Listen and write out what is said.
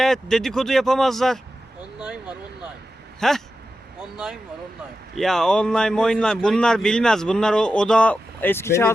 Dedikodu yapamazlar. Online var, online. Heh? Online var, online. Ya online online bunlar bilmez. Bunlar o da eski çağ.